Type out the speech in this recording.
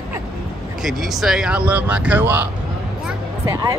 Can you say I love my co-op? Yeah. Say I